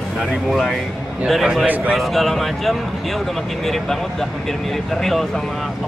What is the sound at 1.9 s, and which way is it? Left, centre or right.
Speech, centre.